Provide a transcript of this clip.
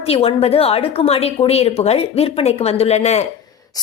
9 அடுக்குமாடி குடியிருப்புகள் விற்பனைக்கு வந்துள்ளன.